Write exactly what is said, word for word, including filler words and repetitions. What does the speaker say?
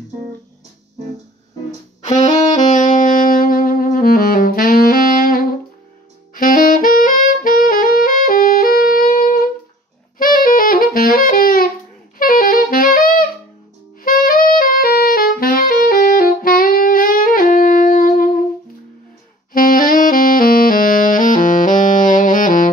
(no speech)